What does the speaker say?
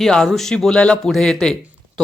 आरुषशी बोलायला पुढे येते.